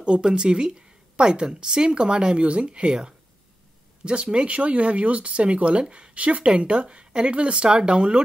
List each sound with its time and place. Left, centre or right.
0.0 s speech: right
2.9 s speech: right
6.1 s speech: right
6.4 s speech: right